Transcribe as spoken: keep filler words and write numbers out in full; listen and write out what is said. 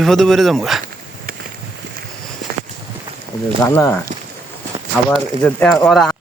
বিপদে পড়ে যাবো। এই যে জানা আবার এই যে এ, ওরা।